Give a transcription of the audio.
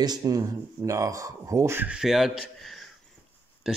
Dresden nach Hof fährt. Das